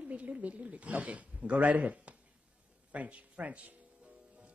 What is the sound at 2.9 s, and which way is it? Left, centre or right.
Music, right.